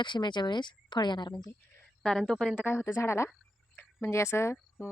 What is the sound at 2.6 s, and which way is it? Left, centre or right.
A woman's voice, left.